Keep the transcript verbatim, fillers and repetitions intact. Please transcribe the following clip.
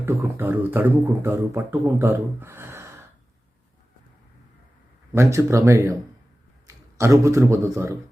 పట్టుకుంటారు, తడుముకుంటారు, పట్టుకుంటారు. మంచి ప్రమేయం, అనుభూతిని పొందుతారు.